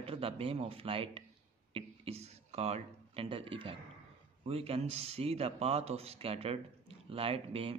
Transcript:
The beam of light, it is called Tyndall effect. We can see the path of scattered light beam.